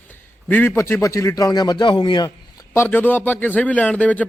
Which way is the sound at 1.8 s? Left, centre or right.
Left.